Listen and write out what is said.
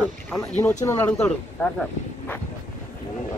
అన్న ఈయన వచ్చి నన్ను అడుగుతాడు. సార్.